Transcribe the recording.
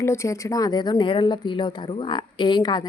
చేర్చడం అదేదో నేరంలా ఫీల్ అవుతారు. ఏం కాదు.